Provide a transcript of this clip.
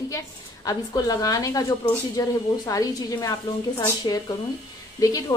ठीक है, अब इसको लगाने का जो प्रोसीजर है वो सारी चीजें मैं आप लोगों के साथ शेयर करूंगी। देखिए।